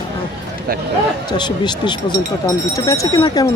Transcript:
420-30 পর্যন্ত দাম দিচ্ছে। বেচে কিনা কেমন?